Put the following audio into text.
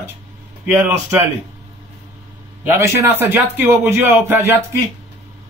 Pierōn szczeli. Ja by sie nasze dziadki ôbudziły, abo pradziadki,